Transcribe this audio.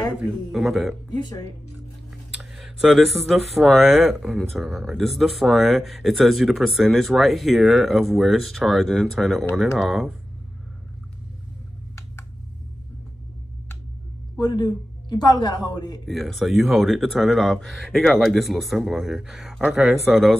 Oh, my bad. You straight. So this is the front. Let me turn it around. This is the front. It tells you the percentage right here of where it's charging. Turn it on and off. What to do? You probably gotta hold it. Yeah, so you hold it to turn it off. It got like this little symbol on here. Okay, so those